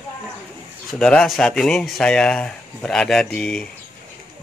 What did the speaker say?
Saudara, saat ini saya berada di